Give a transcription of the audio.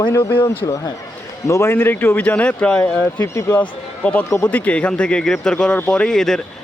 নৌবাহিনীর অভিযান ছিল, হ্যাঁ, নৌবাহিনীর একটি অভিযানে প্রায় 50+ কপাত কপতিকে এখান থেকে গ্রেপ্তার করার পরেই এদের